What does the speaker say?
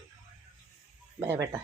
വേവട്ടെ.